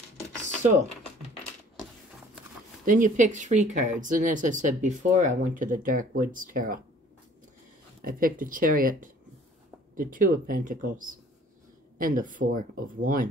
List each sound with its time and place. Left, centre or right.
2.8 s speech: right
8.0 s speech: right